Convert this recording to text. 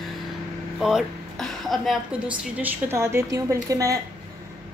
और अब मैं आपको दूसरी डिश बता देती हूँ, बल्कि मैं।